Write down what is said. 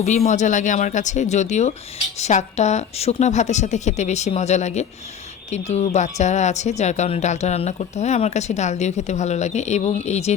খুবই মজা লাগে আমার কাছে। যদিও শাকটা শুকনা ভাতের সাথে খেতে বেশি মজা লাগে, কিন্তু বাচ্চারা আছে যার কারণে ডালটা রান্না করতে হয়। আমার কাছে ডাল দিয়েও খেতে ভালো লাগে। এবং এই যে